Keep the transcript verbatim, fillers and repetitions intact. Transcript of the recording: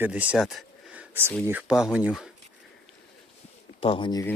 п'ятдесят своїх пагонів. Пагонів він.